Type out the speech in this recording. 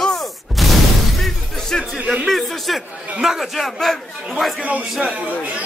Mieseste Shit hier, der mieseste Shit. Naga Jam, baby. Du weißt genau Bescheid.